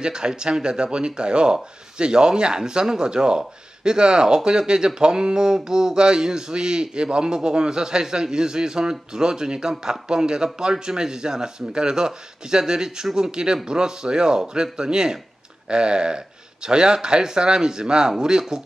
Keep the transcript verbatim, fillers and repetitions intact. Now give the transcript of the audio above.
이제 갈참이 되다 보니까요, 이제 영이 안 서는 거죠. 그러니까 엊그저께 이제 법무부가 인수위 업무 보고면서 사실상 인수위 손을 들어주니까 박범계가 뻘쭘해지지 않았습니까? 그래서 기자들이 출근길에 물었어요. 그랬더니 에, 저야 갈 사람이지만 우리 국